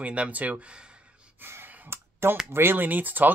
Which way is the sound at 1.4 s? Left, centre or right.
Right.